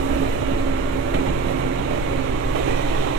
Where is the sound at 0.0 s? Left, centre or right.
Right.